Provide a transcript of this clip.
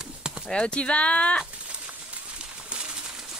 Regarde où tu vas.